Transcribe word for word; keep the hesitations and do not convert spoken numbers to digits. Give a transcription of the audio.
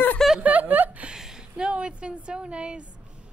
No, it's been so nice.